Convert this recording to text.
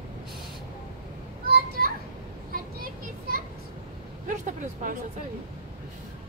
Warte, hat der gesagt? Już ta prespała, co?